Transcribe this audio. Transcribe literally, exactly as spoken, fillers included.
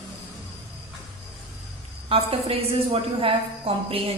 After phrases, what you have? Comprehension.